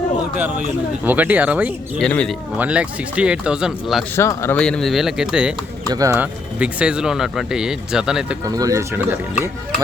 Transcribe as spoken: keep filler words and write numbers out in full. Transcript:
ఒకటి అరవై ఎనిమిది. ఒకటి అరవై ఎనిమిది, one lakh sixty eight thousand, లక్ష అరవై ఎనిమిది వేలకైతే ఈ యొక్క బిగ్ సైజులో ఉన్నటువంటి జతనైతే కొనుగోలు చేసడం జరిగింది.